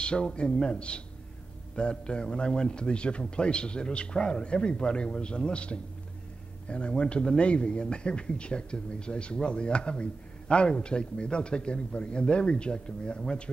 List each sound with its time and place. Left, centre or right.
0.0 s a man's voice: left